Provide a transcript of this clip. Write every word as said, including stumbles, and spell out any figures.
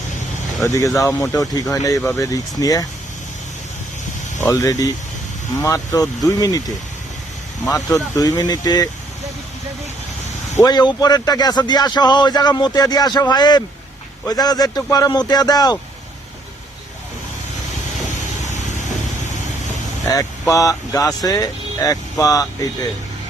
ওইদিকে যাওয়া মোটেও ঠিক হয় না এভাবে রিস্ক নিয়ে। অলরেডি মাত্র দুই মিনিটে, মাত্র দুই মিনিটে ওই উপরেরটা গ্যাসে দিয়ে আসো, হ, ওই জায়গা মতিয়া দিয়ে আসো ভাই, ওই জায়গা যেটুক পারো মতিয়া দাও। এক পা গাছে, এক পা এইটে।